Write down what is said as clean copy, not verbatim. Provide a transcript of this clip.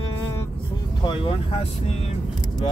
تو تایوان هستیم.